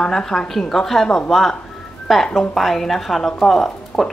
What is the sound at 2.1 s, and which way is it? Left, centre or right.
Speech, centre.